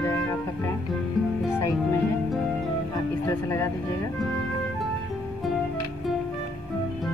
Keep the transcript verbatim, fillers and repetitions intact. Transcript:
जाएगा आपका पैंट इस साइड में है, आप इस तरह से लगा दीजिएगा।